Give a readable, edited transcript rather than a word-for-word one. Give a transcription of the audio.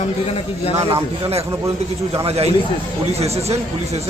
ঠিকানা কি? না, নাম ঠিকানা এখনো পর্যন্ত কিছু জানা যায়নি। পুলিশ এসেছেন, পুলিশ এসে।